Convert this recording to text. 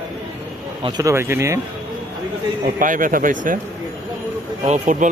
আমার ছোটো ভাইকে নিয়ে, ওর পায়ে ব্যথা পাইছে, ও ফুটবল।